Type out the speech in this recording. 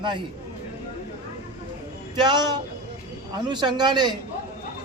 नाही. त्या अनुषंगाने.